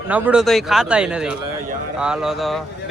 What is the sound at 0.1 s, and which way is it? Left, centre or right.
Speech, centre.